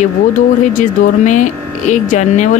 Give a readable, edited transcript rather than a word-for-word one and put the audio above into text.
ये वो दौर है जिस दौर में एक जानने वाले।